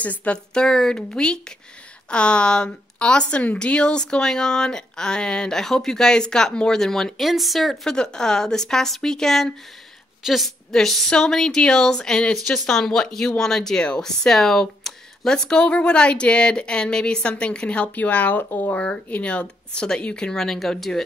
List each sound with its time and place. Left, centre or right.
0.0 s speech: left
0.6 s a woman's voice: centre
7.2 s speech: centre
7.8 s a woman's voice: centre